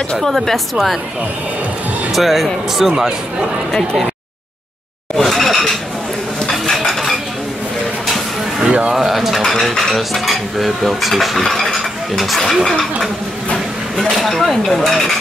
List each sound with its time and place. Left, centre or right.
0.2 s speech: centre
2.1 s speech: centre
3.0 s speech: centre
5.1 s a sound: centre
6.6 s cutlery: centre
8.6 s a sound: right
8.9 s cutlery: centre
12.6 s speech: centre
13.9 s a sound: centre
14.9 s speech: centre